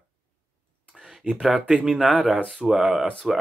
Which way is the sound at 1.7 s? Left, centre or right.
Right.